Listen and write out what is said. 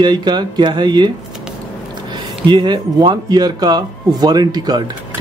का क्या है ये है 1 ईयर का वारंटी कार्ड।